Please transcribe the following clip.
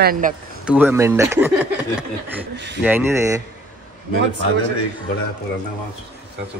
मेंढक। तू है मेंढक। यही नहीं रहे। मेरे फादर एक बड़ा पुराना वहाँ।